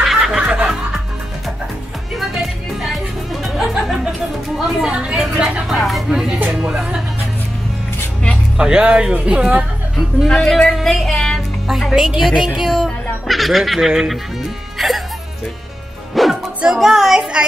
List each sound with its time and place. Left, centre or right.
0.0 s music: centre
0.4 s laughter: centre
2.1 s music: centre
4.6 s a sound: centre
5.7 s a sound: centre
6.5 s music: centre
8.5 s speech: centre
10.2 s speech: centre
10.7 s music: centre
11.6 s speech: centre
14.8 s music: centre
16.1 s music: centre